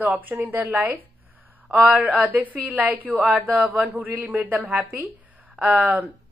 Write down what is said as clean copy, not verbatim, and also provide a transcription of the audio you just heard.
Option in their life, or they feel like you are the one who really made them happy.